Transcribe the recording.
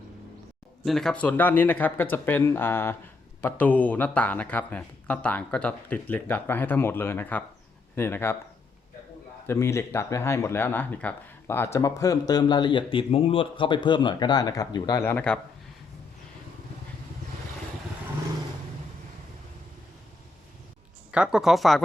นี่นะครับส่วนด้านนี้นะครับก็จะเป็น ประตูหน้าต่างนะครับเนี่ยหน้าต่างก็จะติดเหล็กดัดไว้ให้ทั้งหมดเลยนะครับนี่นะครับ จะมีเหล็กดัดไว้ให้หมดแล้วนะนี่ครับเราอาจจะมาเพิ่มเติมรายละเอียดติดมุ้งลวดเข้าไปเพิ่มหน่อยก็ได้นะครับ อยู่ได้แล้วนะครับ ครับก็ขอฝาก